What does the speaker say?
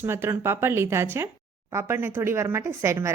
માં 3 પાપડ લીધા છે. પાપડને થોડી વાર માટે સાઈડમાં.